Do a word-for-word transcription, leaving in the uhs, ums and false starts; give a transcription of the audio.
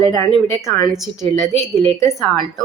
സാലഡാണ് ഇവിടെ കാണിച്ചിട്ടുള്ളത്. ഇതിലേക്ക് സാൾട്ടും.